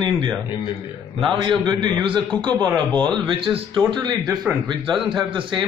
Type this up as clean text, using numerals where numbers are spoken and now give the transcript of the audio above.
India. In India. Now you're going to use a Kookaburra ball, which is totally different, which doesn't have the same